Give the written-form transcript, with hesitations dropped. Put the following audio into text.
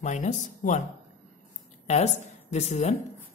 minus 1, as this is an